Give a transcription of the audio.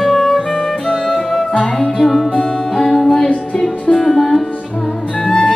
I know I wasted too much time.